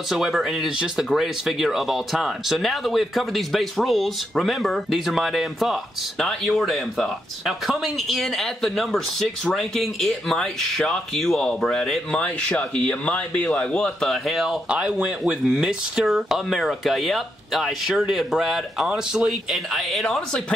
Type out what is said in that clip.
Whatsoever, and it is just the greatest figure of all time. So now that we have covered these base rules, remember, these are my damn thoughts, not your damn thoughts. Now, coming in at the number 6 ranking, it might shock you all, Brad. It might shock you. You might be like, what the hell? I went with Mr. America. Yep, I sure did, Brad. Honestly, and it honestly